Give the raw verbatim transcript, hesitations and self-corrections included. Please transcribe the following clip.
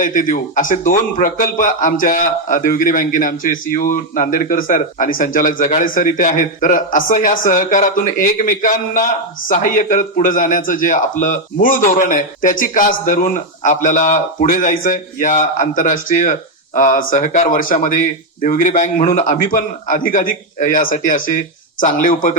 इथे देऊ. असे दोन प्रकल्प आमच्या देवगिरी बँकेने, आमचे सीईओ नांदेडकर सर आणि संचालक जगाळे सर इथे आहेत. तर असं ह्या सहकारातून एकमेकांना सहाय्य करत पुढे जाण्याचं जे आपलं मूळ धोरण आहे, त्याची कास धरून आपल्याला पुढे जायचंय. या आंतरराष्ट्रीय सहकार वर्षामध्ये देवगिरी बँक म्हणून आम्ही पण अधिकाधिक यासाठी असे चांगले उपक्रम.